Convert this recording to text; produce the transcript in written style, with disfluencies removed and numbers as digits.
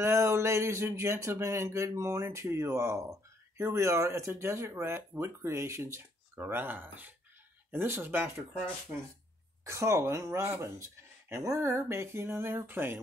Hello, ladies and gentlemen, and good morning to you all. Here we are at the Desert Rat Wood Creations Garage. And this is Master Craftsman Cullen Robbins. And we're making an airplane.